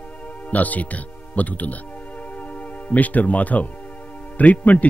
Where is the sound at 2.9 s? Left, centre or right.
Left.